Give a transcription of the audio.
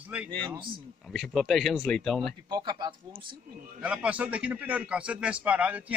Menos 5. A bicha protegendo os leitão, né? A pipoca passou uns 5 minutos. Ela passou daqui no pneu do carro. Se eu tivesse parado, eu tinha.